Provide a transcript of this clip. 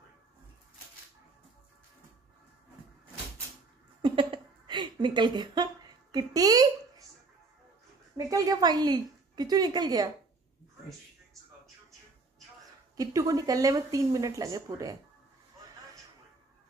निकल गया किट्टी, निकल गया फाइनली। किट्टू निकल गया। किट्टू को निकलने में 3 मिनट लगे पूरे।